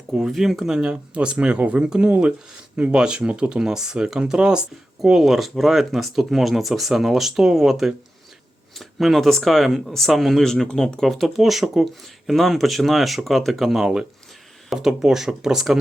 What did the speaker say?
Увімкнення. Ось ми його вимкнули. Ми бачимо, тут у нас контраст, color, brightness, тут можна це все налаштовувати. Ми натискаємо саму нижню кнопку автопошуку, і нам починає шукати канали. Автопошук просканував.